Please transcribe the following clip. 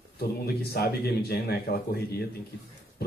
Todo mundo aqui sabe, Game Jam, né? Aquela correria, tem que